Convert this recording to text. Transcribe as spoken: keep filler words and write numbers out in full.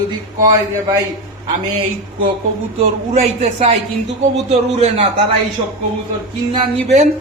যদি কয় যে ভাই আমি এই কবুতর উড়াইতে চাই কিন্তু কবুতর উড়ে না, তারা এইসব কবুতর কিনা নিবেন।